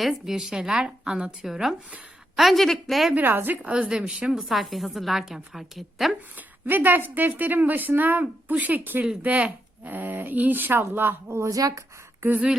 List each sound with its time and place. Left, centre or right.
0.0 s a woman's voice: centre
3.2 s a woman's voice: right; by 6.1 s centre
6.3 s speech: right
11.3 s speech: right
11.5 s speech: right